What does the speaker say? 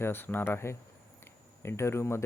असणार आहे. इंटरव्ह्यूमध्ये.